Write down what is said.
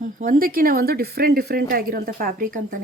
ಒಂದಕ್ಕಿಂತ ಒಂದು different different ಆಗಿರುವಂಥ ಫ್ಯಾಬ್ರಿಕ್ ಅಂತಲೇ.